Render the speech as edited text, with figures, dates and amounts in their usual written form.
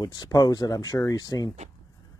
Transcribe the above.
Would suppose that I'm sure he's seen.